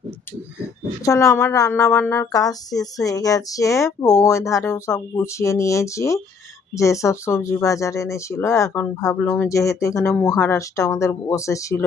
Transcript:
চলো, আমার রান্না বান্নার কাজ শেষ হয়ে গেছে। ওই ধারেও সব গুছিয়ে নিয়েছি, যেসব সবজি বাজার এনেছিল। এখন ভাবলাম যেহেতু এখানে মহারাষ্ট্র আমাদের বসেছিল।